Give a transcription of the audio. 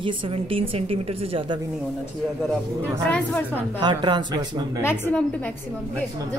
ये 17 सेंटीमीटर से ज़्यादा भी नहीं होना चाहिए अगर आप। ट्रान्सभर्स। हाँ, transverse. Maximum to maximum के।